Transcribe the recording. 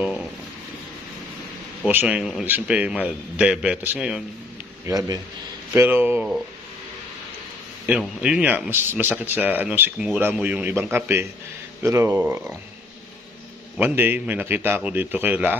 Uso ngayon, siyempre, yung mga diabetes ngayon. Grabe. Pero, yun nga, mas masakit sa ano, sikmura mo yung ibang kape. Pero, one day, may nakita ako dito kay La.